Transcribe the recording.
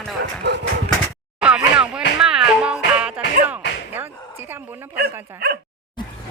แล้วจ้ะ ขอพี่น้องเพิ่นมามองตาจ้ะพี่น้อง เดี๋ยวสิทำบุญน้ำเพิ่นก่อนจ้ะ